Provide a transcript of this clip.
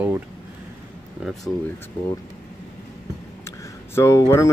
Absolutely explode. So what I'm